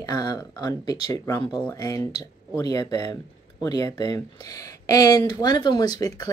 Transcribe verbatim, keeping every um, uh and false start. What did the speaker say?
Uh, on BitChute, Rumble and Audioboom, Audioboom. And one of them was with Claire.